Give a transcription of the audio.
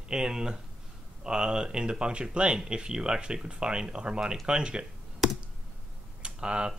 In the punctured plane if you actually could find a harmonic conjugate.